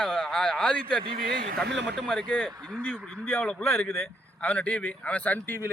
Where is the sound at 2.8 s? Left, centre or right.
Left.